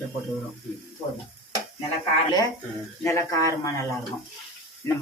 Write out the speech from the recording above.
போட்டுக்கிறோம். போதும். நல்லா காரம், நல்லா காரமாக நல்லாயிருக்கும்.